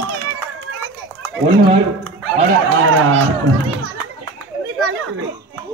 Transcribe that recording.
ஒண்ணு மார்க். அட.